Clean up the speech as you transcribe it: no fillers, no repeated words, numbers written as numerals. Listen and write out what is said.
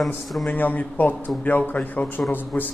Strumieniami potu, białka ich oczu rozbłyskiwały.